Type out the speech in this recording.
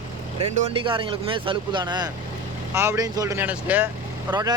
ரெண்டு வண்டிக்காரங்களுக்குமே சலுப்பு தானே அப்படின்னு சொல்லிட்டு நினச்சிட்டு.